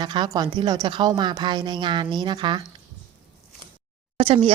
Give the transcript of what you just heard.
นะคะ ก่อนที่เราจะเข้ามาภายในงานนี้นะคะ ก็จะมี